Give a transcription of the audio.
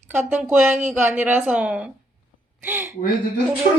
같은 고양이가 아니라서. 왜 우리.